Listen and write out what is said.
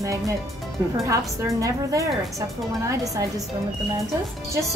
Magnet. Perhaps they're never there except for when I decide to swim with the mantas. Just